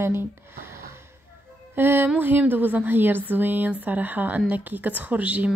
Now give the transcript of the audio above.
مهم دوزنا نهير زوين صراحة، انك كتخرجي.